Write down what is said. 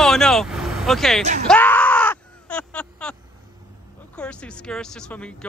Oh no. Okay. Ah! Of course they scare us just when we go.